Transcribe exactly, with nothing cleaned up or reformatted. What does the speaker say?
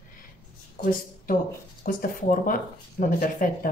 Questo, questa forma non è perfetta.